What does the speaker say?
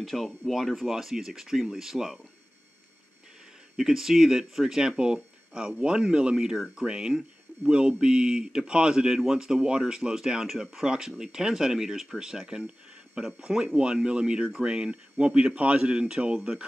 Until water velocity is extremely slow. You can see that, for example, a 1 millimeter grain will be deposited once the water slows down to approximately 10 centimeters per second, but a 0.1 millimeter grain won't be deposited until the